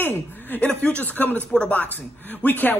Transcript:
In the future to come in the sport of boxing. We can't